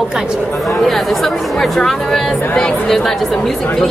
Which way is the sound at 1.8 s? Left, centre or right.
Centre.